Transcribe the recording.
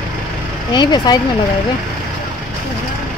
यहीं पे साइड में लगाएंगे।